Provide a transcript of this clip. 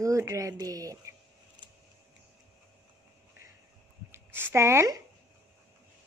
Good rabbit. Stand.